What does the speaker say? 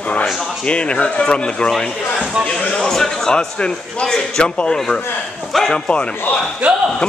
Groin. He ain't hurting from the groin. Austin, jump all over him. Jump on him. Come